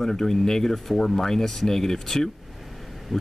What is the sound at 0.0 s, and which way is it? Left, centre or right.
Speech, centre.